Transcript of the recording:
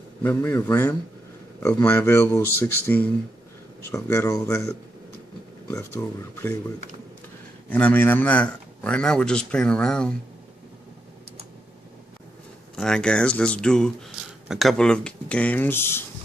Memory of RAM of my available 16. So I've got all that left over to play with. And I mean, I'm not, right now we're just playing around. Alright guys, let's do a couple of games.